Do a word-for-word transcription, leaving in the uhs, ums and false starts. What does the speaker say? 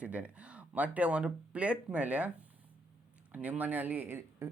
ಮತ್ತು ಒಂದು ಪ್ಲೇಟ್ ಮೇಲೆ ನಿಮ್ಮ ಮನೆಯಲ್ಲಿ.